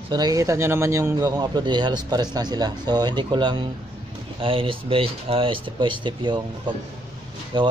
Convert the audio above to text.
So nakikita nyo naman yung iba kong upload, eh, halos pares lang sila. So hindi ko lang step by step yung paggawa.